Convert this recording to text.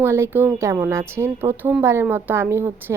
আলাইকুম, কেমন আছেন? প্রথমবারের মতো আমি হচ্ছে